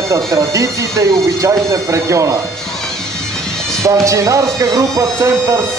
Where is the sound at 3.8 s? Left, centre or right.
Right.